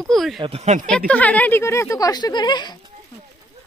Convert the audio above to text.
কুকুর এত হাঁটাহাঁটি করে, এত কষ্ট করে।